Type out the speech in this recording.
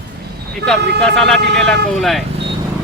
एका विकासाला दिलेला कौल आहे.